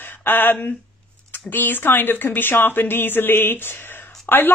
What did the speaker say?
These kind of can be sharpened easily. I